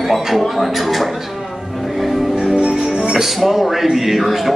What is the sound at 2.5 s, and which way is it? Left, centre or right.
Music, right.